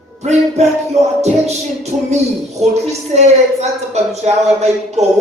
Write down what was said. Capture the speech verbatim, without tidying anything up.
Bring back your attention to me. Kgutlisetsa tsepamiso ya hao ya maikutlo.